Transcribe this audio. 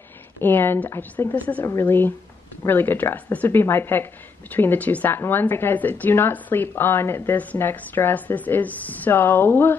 And I just think this is a really, really good dress. This would be my pick between the two satin ones. Guys, do not sleep on this next dress. This is so